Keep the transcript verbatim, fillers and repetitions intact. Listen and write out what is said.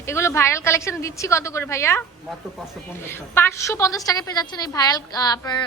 এগুলো viral collection দিচ্ছি কত করে ভাইয়া? মাত্র পাঁচশো পঞ্চাশ টাকা। পাঁচশো পঞ্চাশ টাকা পেয়ে যাচ্ছেন এই ভাইরাল আপনার।